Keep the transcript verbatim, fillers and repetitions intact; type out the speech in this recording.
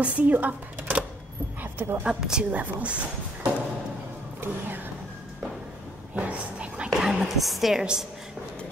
See you up. I have to go up two levels. The, uh, yes, take my time with the stairs.